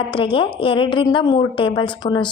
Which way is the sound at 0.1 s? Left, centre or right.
Left.